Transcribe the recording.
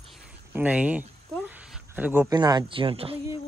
नहीं तो? अरे गोपीनाथ जी हो तो।